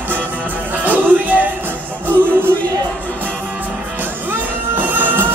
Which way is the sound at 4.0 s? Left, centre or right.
Right.